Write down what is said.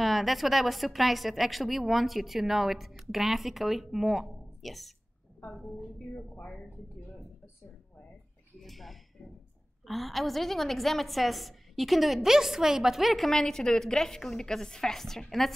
That's what I was surprised that actually we want you to know it graphically more. Yes? Will we be required to do it a certain way, like either graphically or I was reading on the exam, it says you can do it this way, but we recommend you to do it graphically because it's faster. And that's